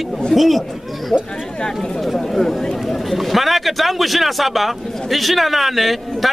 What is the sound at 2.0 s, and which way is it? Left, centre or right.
A man's voice, centre.